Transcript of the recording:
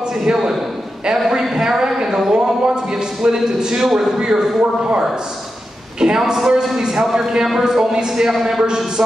Tehillim. Every parak and the long ones we have split into 2 or 3 or 4 parts. Counselors, please help your campers. Only staff members should.